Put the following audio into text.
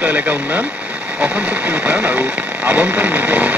এলেকা উন্নয়ন, অসম চুক্তি ৰূপায়ণ আৰু আবণ্টন নীতি।